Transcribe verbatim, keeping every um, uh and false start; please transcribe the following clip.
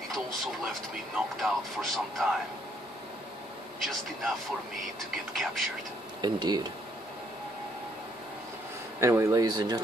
It also left me knocked out for some time. Just enough for me to get captured. Indeed. Anyway, ladies and gentlemen.